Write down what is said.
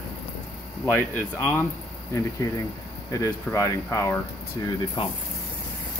Light is on, indicating it is providing power to the pump.